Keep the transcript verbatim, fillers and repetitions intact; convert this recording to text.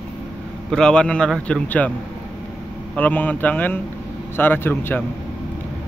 Berlawanan arah jarum jam. Kalau mengencangkan searah jarum jam.